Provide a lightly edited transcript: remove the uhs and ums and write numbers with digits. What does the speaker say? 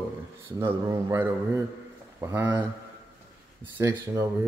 It's another room right over here behind the section over here.